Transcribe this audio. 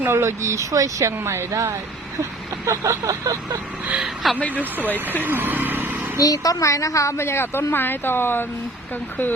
โนโลยีช่วยเชียงใหม่ได้ ทำให้ดูสวยขึ้น นี่ต้นไม้นะคะ บรรยากาศต้นไม้ตอนกลางคืน